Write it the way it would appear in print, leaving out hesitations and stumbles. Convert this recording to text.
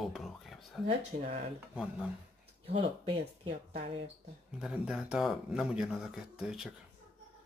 GoPro, képzeld. Ne csináld. Mondom. Egy halott pénzt kiadtál érte. De hát nem ugyanaz a kettő, csak.